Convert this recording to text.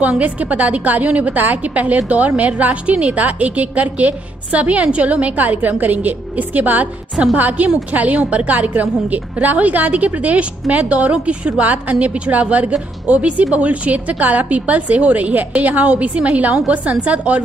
कांग्रेस के पदाधिकारियों ने बताया कि पहले दौर में राष्ट्रीय नेता एक एक करके सभी अंचलों में कार्यक्रम करेंगे। इसके बाद संभागीय मुख्यालयों पर कार्यक्रम होंगे। राहुल गांधी के प्रदेश में दौरों की शुरुआत अन्य पिछड़ा वर्ग ओबीसी बहुल क्षेत्र कालापीपल से हो रही है। यहाँ ओबीसी महिलाओं को संसद और